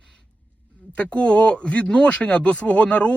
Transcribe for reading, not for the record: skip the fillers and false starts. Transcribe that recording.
Такого відношення до свого народу.